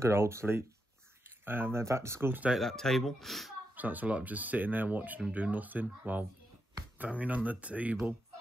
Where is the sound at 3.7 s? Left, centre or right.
Right.